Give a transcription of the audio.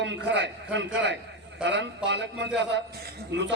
खर आहे, खणकर आहे. कारण पालकमंत्री असा नुसता.